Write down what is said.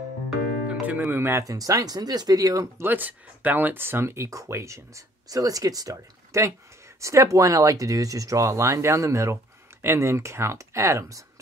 Welcome to MooMoo Math and Science. In this video, let's balance some equations. So let's get started, okay? Step one I like to do is just draw a line down the middle and then count atoms.